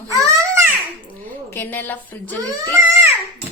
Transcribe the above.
ಕೆನ್ನೆಲ್ಲ ಫ್ರಿಜ್ಜಲ್ಲಿ ಇಟ್ಟು.